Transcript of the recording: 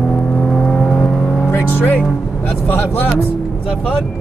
Brake straight. That's 5 laps. Is that fun?